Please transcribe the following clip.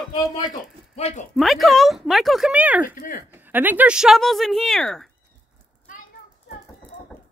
Oh, Michael! Michael! Michael! Michael, come here! Come here. I think there's shovels in here.